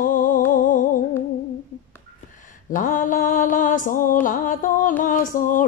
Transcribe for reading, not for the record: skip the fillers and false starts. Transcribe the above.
啦啦啦嗦啦哆啦嗦。